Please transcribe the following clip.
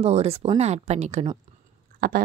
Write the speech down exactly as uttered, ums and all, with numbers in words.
ஒரு spoon add பண்ணிக்கணும். அப்போ.